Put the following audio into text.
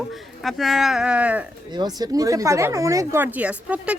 আপনারা এবার সেট করে নিতে পারেন, অনেক গর্জিয়াস প্রত্যেক।